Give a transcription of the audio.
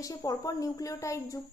সে পরপর নিউক্লিওটাইড যুক্ত।